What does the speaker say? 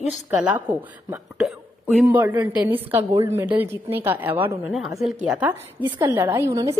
इस कला को विम्बलडन टेनिस का गोल्ड मेडल जीतने का अवार्ड उन्होंने हासिल किया था, जिसका लड़ाई उन्होंने।